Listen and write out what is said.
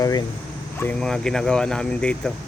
Gawin. Ito yung mga ginagawa namin dito.